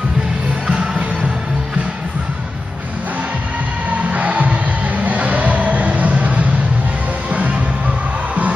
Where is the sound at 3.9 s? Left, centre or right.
Right.